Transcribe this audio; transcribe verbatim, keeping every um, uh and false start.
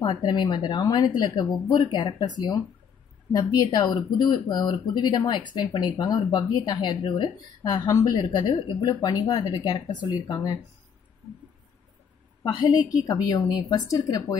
பாத்திரமே அந்த ராமாயணத்தில் இருக்க ஒவ்வொரு கேரக்டர்ஸ்லையும் நவ்யதா ஒரு புது ஒரு புதுவிதமாக எக்ஸ்பிளைன் பண்ணியிருப்பாங்க. ஒரு பவ்யதா அதில் ஒரு ஹம்பிள் இருக்குது, எவ்வளோ பணிவாக அதோட கேரக்டர் சொல்லியிருக்காங்க. பஹலே கி கவியோங்னே ஃபர்ஸ்ட் இருக்கிற.